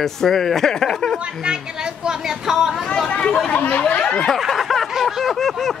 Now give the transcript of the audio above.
Say. គាត់ដាច់ឥឡូវគាត់អ្នកថតគាត់ជួយជំនួយ។